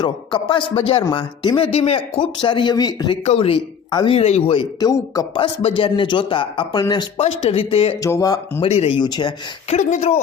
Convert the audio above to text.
કપાસ બજારમાં ધીમે ધીમે ખૂબ સારી એવી રિકવરી આવી રહી હોય તેવું કપાસ બજારને જોતા આપણને સ્પષ્ટ રીતે જોવા મળી રહ્યું છે. ખેડૂત મિત્રો.